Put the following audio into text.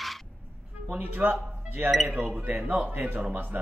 こんにちは、GRA 東武店の店長の増田。